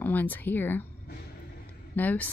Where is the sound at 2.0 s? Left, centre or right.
Centre.